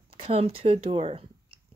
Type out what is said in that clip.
come to adore.